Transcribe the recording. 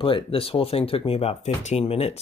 But this whole thing took me about 15 minutes.